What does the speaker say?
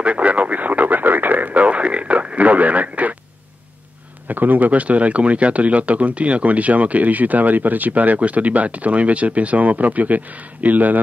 In cui hanno vissuto questa vicenda. Ho finito. Va bene. Ecco, dunque questo era il comunicato di Lotta Continua, come diciamo, che rifiutava di partecipare a questo dibattito. Noi invece pensavamo proprio che la